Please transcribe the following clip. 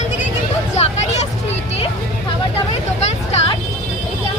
থেকে কিন্তু জাকারিয়া স্ট্রিটে খাবার দাবারের দোকান স্টার্ট। এই যে।